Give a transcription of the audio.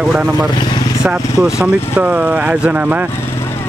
Vada number 7 को संयुक्त आयोजनामा।